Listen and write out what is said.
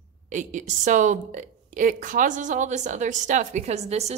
So it causes all this other stuff because this